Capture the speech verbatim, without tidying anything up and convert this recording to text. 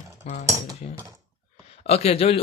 ما أدري شيء. Okay، الجولة.